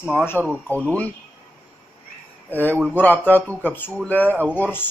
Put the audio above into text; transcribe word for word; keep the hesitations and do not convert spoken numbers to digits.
عشر والقولون. آه، والجرعة بتاعته كبسولة أو قرص.